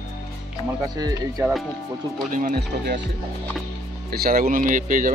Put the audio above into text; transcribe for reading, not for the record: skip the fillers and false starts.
আমার কাছে এই চারা খুব প্রচুর পরিমাণে স্টকে আছে। এই চারাগুলো পেয়ে যাবেন।